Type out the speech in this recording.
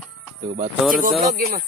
Tuh batur tuh. Goblok ieu mah.